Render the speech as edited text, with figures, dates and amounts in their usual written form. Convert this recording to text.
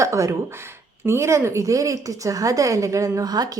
ಅವರು ನೀರನ್ನು ಇದೇ ರೀತಿ ಚಹಾದ ಎಲೆಗಳನ್ನು ಹಾಕಿ.